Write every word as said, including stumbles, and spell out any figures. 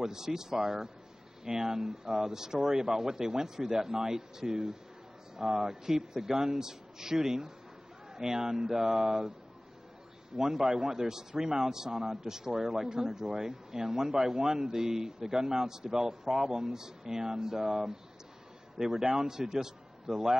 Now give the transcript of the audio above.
The ceasefire, and uh, the story about what they went through that night to uh, keep the guns shooting, and uh, one by one, there's three mounts on a destroyer like mm-hmm. Turner Joy, and one by one the, the gun mounts developed problems, and um, they were down to just the last.